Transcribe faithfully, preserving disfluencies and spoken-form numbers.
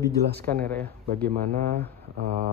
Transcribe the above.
Dijelaskan ya, ya bagaimana uh,